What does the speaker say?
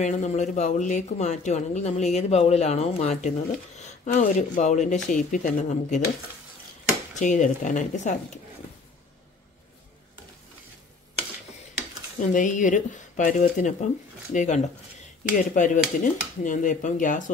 വേണം നമ്മളൊരു ബൗളിലേക്ക് മാറ്റുവാണെങ്കിൽ നമ്മൾ ഏത് ബൗളിലാണോ മാറ്റുന്നത് ആ ഒരു ബൗളിന്റെ ഷേപ്പിൽ തന്നെ നമുക്കിത് ചെയ്തെടുക്കാനായിട്ട് സാധിക്കും. എന്താ ഈ ഒരു പരുവത്തിനപ്പം ഇതേ കണ്ടോ, ഈ ഒരു പരുവത്തിന് ഞാൻ ഇപ്പം ഗ്യാസ്